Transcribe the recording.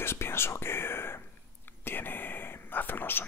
Pienso que hace unos.